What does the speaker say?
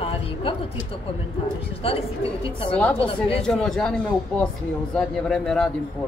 Stariji. Kako ti to komentarišeš? Da li si ti uticala na to da Slabo se viđa, Mlađani me uposlio, u zadnje vreme radim puno.